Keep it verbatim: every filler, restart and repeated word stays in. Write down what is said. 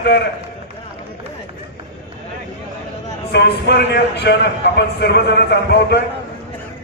तर संस्मरणीय क्षण आपण सर्वजणच अनुभवतोय.